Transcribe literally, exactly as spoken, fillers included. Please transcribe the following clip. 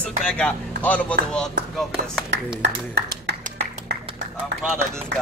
Beggar all over the world. God bless you. Amen. I'm proud of this guy.